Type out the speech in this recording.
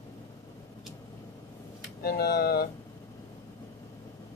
En